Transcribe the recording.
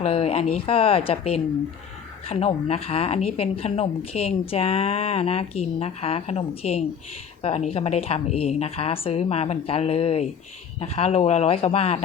เลย อันนี้ก็จะเป็น ขนมนะคะ อันนี้เป็นขนมเข่งจ้า น่ากินนะคะ ขนมเข่ง ก็อันนี้ก็ไม่ได้ทำเองนะคะ ซื้อมาเหมือนกันเลยนะคะ โลละ100 กว่าบาท